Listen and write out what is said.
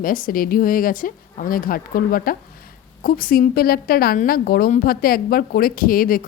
ব্যাস রেডি হয়ে গেছে আমাদের ঘাটকোল বাটা। খুব সিম্পল একটা রান্না, গরম ভাতে একবার করে খেয়ে দেখো।